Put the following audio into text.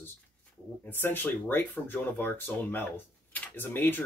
Essentially right from Joan of Arc's own mouth, is a major